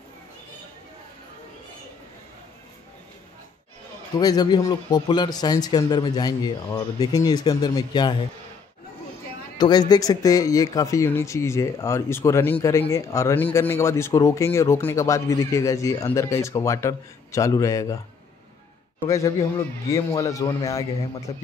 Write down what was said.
तो गाइस अभी हम लोग पॉपुलर साइंस के अंदर में जाएंगे और देखेंगे इसके अंदर में क्या है। तो गाइस देख सकते हैं ये काफ़ी यूनिक चीज़ है और इसको रनिंग करेंगे और रनिंग करने के बाद इसको रोकेंगे, रोकने के बाद भी देखिएगा ये अंदर का इसका वाटर चालू रहेगा। तो गाइस अभी हम लोग गेम वाला जोन में आ गए हैं, मतलब।